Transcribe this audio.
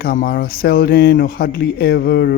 ခါမှာတော့ seldom တို့ hardly ever.